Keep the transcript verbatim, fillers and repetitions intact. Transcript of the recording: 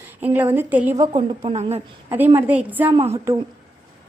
எங்களை வந்து தெளிவாக கொண்டு போனாங்க. அதே மாதிரி தான் எக்ஸாம் ஆகட்டும்.